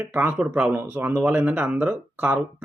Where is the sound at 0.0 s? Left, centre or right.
Right.